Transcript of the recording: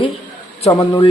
ചുമന്നുള്ളി.